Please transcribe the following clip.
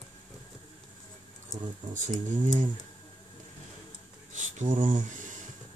Аккуратно соединяем в сторону.